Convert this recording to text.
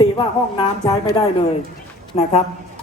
ว่าห้องน้ำใช้ไม่ได้เลย นะครับ